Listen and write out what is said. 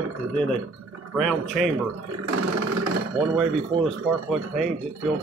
Is in a round chamber. One way before the spark plug change, it fills.